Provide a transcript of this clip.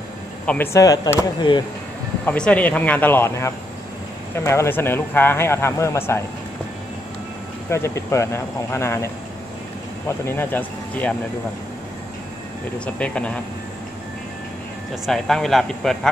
คอมเพรสเซอร์ตอนนี้ก็คือคอมเพรสเซอร์นี่ทำงานตลอดนะครับ ช่างแมวก็เลยเสนอลูกค้าให้เอา timer มาใส่ ก็จะปิดเปิดนะครับของพานาเนี่ย ว่าตัวนี้น่าจะกี่แอมป์เดี๋ยวดูกัน เดี๋ยวดูสเปคกันนะครับ จะใส่ตั้งเวลาปิดเปิดพัก